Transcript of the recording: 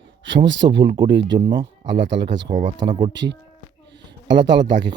সমস্ত ভুল করির জন্য আল্লাহ তাআলার কাছে ক্ষমা প্রার্থনা করছি। আল্লাহ তাআলা তাকে।